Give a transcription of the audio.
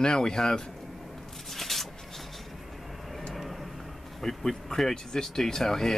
Now we've created this detail here.